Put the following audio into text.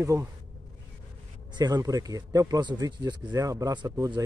Vamos encerrando por aqui. Até o próximo vídeo, se Deus quiser. Um abraço a todos aí.